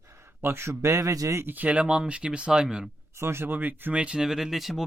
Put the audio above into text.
Bak şu B ve C'yi iki elemanmış gibi saymıyorum. Sonuçta bu bir küme içine verildiği için bu